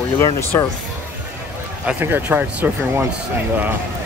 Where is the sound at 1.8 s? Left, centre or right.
Centre.